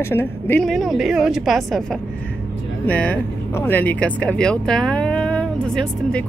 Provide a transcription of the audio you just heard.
Né? Bem no meio não, bem onde passa, né? Olha ali, Cascavel tá 234.